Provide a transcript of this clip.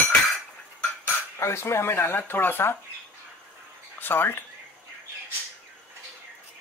अब इसमें हमें डालना थोड़ा सा सॉल्ट।